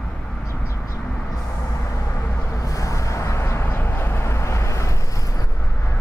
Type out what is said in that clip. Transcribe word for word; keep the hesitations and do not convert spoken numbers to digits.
(no speech)